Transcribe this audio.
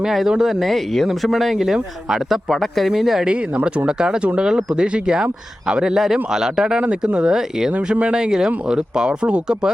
ആയതുകൊണ്ട് തന്നെ ഏത് നിമിഷം വേണമെങ്കിലും അടുത്ത പടക്കരിമീന്റെ അടി നമ്മുടെ ചൂണ്ടക്കാരുടെ ചൂണ്ടകളിൽ പ്രതീക്ഷിക്കാം. അവരെല്ലാവരും അലേർട്ടായിട്ടാണ് നിൽക്കുന്നത്. ഏത് നിമിഷം വേണമെങ്കിലും ഒരു പവർഫുൾ ഹുക്കപ്പ്.